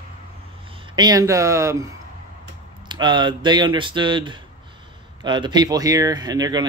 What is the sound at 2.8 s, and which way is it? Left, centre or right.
Speech, centre.